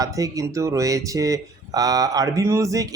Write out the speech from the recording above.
সাথে কিন্তু রয়েছে আরবি মিউজিক।